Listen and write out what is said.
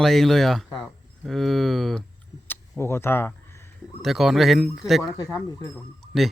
อะไรเองเลยเหรอ่ะ ครับ เออ โอ้เขาท่า แต่ก่อนก็เห็นแต่ ก่อนเคยทำอยู่เคยก่อน นี่